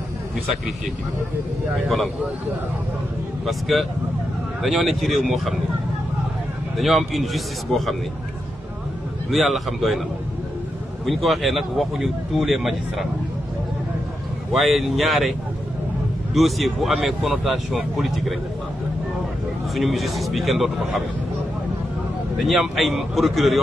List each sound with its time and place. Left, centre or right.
3.4 s speech: centre
6.8 s speech: centre
9.3 s speech: centre
11.1 s speech: centre
14.5 s speech: centre
16.3 s speech: centre
19.7 s speech: centre
22.4 s speech: centre